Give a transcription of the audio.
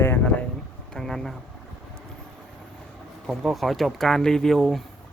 ดงอะไรทั้งนั้นนะครับ ผมก็ขอจบการรีวิว